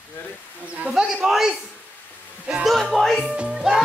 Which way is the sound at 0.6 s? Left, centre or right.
Right.